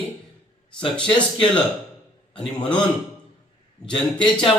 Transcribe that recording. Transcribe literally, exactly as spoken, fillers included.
Success केलं आणि म्हणून जनतेच्या.